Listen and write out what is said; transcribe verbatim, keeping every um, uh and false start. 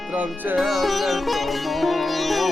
చెల్లింతుము.